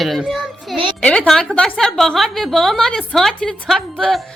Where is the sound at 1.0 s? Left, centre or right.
Left.